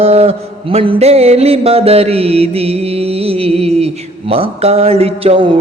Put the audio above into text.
ಮಂಡೇಲಿ ಬದರೀದಿ Makali.